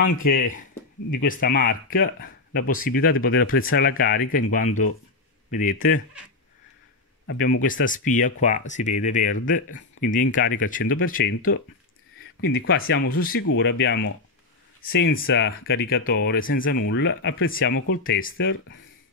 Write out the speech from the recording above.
Anche di questa marca la possibilità di poter apprezzare la carica, in quanto vedete abbiamo questa spia qua, si vede verde, quindi è in carica al 100%. Quindi qua siamo sul sicuro, abbiamo senza caricatore, senza nulla, apprezziamo col tester.